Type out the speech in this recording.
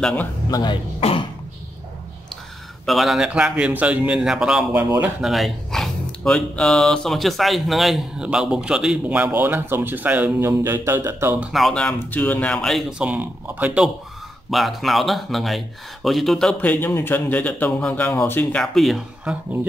ដឹងហ្នឹងហើយ។ បើគាត់ថាអ្នកខ្លះគេមិនសូវមានចំណាប់អារម្មណ៍បងប្អូនណាហ្នឹងហើយ។ ហើយសូមអធិស្ឋានហ្នឹងហើយ បើបងជាប់ទីបងប្អូនណា សូមអធិស្ឋានឲ្យខ្ញុំនិយាយទៅតទៅថ្នោតណាមិនជឿណាមអី ក៏សូមអភ័យទោសបាទ ថ្នោតណាហ្នឹងហើយ។ ព្រោះជាទូទៅពេកខ្ញុំច្រើននិយាយទៅខាងការរកស៊ីការពារខ្ញុំ។